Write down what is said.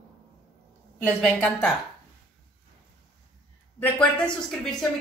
Les va a encantar. Recuerden suscribirse a mi